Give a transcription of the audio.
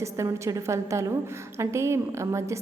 నుండి చెడు ఫలితాలు అంటే మధ్య.